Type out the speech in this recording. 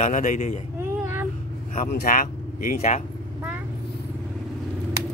Cho nó đi đi vậy. Không sao? Vậy sao? Ba.